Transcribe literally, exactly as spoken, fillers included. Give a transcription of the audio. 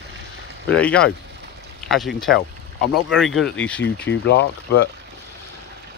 But there you go. As you can tell, I'm not very good at this YouTube lark, but